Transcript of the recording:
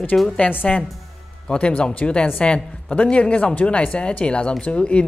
Chữ Tencent, có thêm dòng chữ Tencent. Và tất nhiên cái dòng chữ này sẽ chỉ là dòng chữ in.